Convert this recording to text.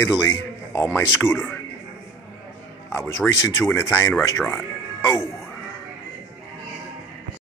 Italy on my scooter. I was racing to an Italian restaurant. Oh.